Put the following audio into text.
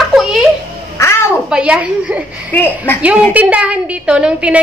Ako eh. Aw! Ba yan? Yung tindahan dito, nung